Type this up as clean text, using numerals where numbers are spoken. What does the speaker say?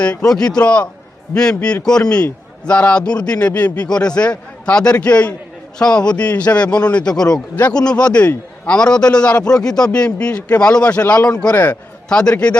প্রকৃত বিএনপির কর্মী যারা দুর্দিনে বিএনপি করেছে তাদেরকেই সভাপতি হিসেবে মনোনীত করুক, যে কোনো পদেই। আমার কথা হলো যারা প্রকৃত বিএনপিকে ভালোবাসে, লালন করে, তাদেরকে।